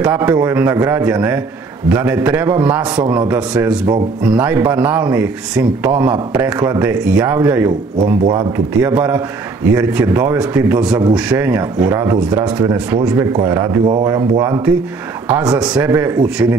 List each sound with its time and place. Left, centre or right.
0.0 s speech: centre
8.7 s speech: centre